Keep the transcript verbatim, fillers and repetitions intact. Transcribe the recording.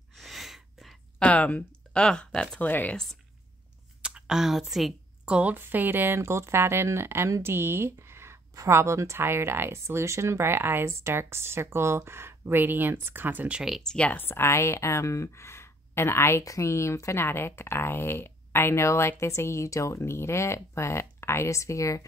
Um, oh, that's hilarious. Uh, let's see. Goldfaden, Goldfaden M D, Problem Tired Eyes Solution, Bright Eyes, Dark Circle Radiance Concentrate. Yes, I am an eye cream fanatic. I, I know, like they say, you don't need it, but I just figure